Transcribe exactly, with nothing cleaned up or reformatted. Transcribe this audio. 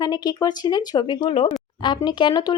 কি করছিলেন? ছবিগুলো আপনি কেন তুলে?